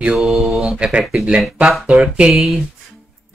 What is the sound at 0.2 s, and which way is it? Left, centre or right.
Mantra, centre.